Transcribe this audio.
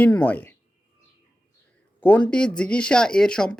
মৃন্ময়। কোনটি জিজ্ঞাসা এর?